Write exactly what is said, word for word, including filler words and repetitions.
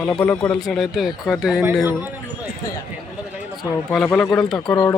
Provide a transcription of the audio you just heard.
పొలపల కోడల సైడ్ అయితే ఎక్కువ అయితే ఏం లేవు. సో పొలపల కోడలు తక్కువ రావడం.